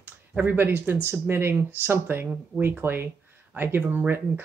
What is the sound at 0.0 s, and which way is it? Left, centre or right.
Speech, right.